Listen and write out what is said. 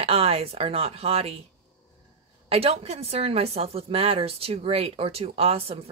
Eyes are not haughty. I don't concern myself with matters too great or too awesome for